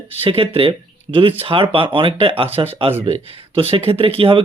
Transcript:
সেক্ষেত্রে যদি ছাড় পান অনেকটাই আশ্বাস আসবে। তো সেক্ষেত্রে কী হবে?